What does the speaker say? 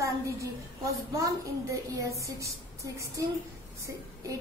Gandhiji was born in the year 16.